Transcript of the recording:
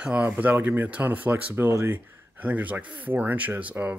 But that'll give me a ton of flexibility. I think there's like 4 inches of